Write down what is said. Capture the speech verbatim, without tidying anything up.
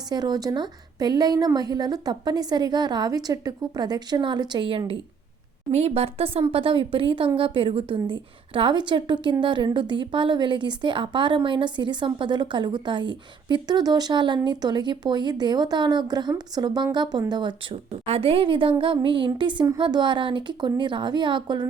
రోజున పెళ్ళైన మహిళలు తప్పనిసరిగా రావి చెట్టుకు ప్రదక్షిణాలు చేయండి. మీ భర్త సంపద విపరీతంగా పెరుగుతుంది. రావి చెట్టు కింద రెండు దీపాలు వెలిగిస్తే అపారమైన సిరి సంపదలు కలుగుతాయి. పితృదోషాలన్నీ తొలగిపోయి దేవతానుగ్రహం సులభంగా పొందవచ్చు. అదే విధంగా మీ ఇంటి సింహద్వారానికి కొన్ని రావి ఆకులను.